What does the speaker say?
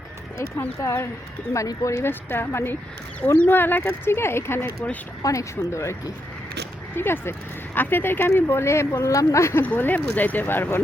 এখানকার মানে পরিবেশটা মানে অন্য এলাকার থেকে এখানের পরিবেশটা অনেক সুন্দর আর কি। ঠিক আছে, আপনাদেরকে আমি বললাম না, বলে বোঝাইতে পারবো না।